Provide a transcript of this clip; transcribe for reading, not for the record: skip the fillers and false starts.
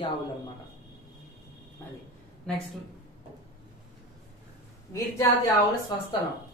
ఆవులు అనమాట అది. నెక్స్ట్ గిర్జాతి ఆవుల స్వస్థలం.